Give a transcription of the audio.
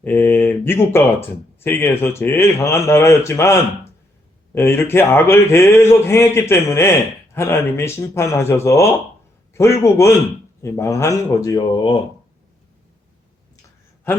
미국과 같은 세계에서 제일 강한 나라였지만 이렇게 악을 계속 행했기 때문에 하나님이 심판하셔서 결국은 망한 거지요.